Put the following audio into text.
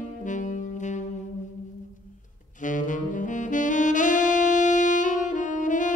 (no speech)